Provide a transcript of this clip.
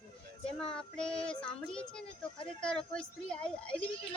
જેમાં આપણે સાંભળીએ છીએ ને તો ખરેખર કોઈ સ્ત્રી એવી રીતે.